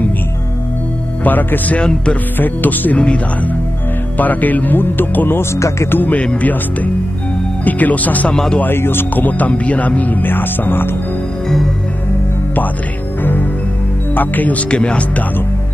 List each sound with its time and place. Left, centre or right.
1.2 s speech: left
1.8 s speech: centre
2.3 s speech: left
4.2 s speech: left
5.9 s speech: left
7.6 s speech: left
14.1 s speech: left
14.7 s speech: centre